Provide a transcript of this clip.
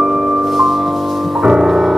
(no speech)